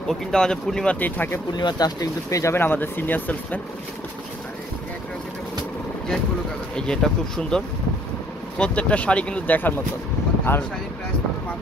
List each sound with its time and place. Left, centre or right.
0.1 s speech: centre
0.9 s speech: left
1.5 s speech: left
2.5 s speech: left
6.7 s speech: centre; by 10.6 s left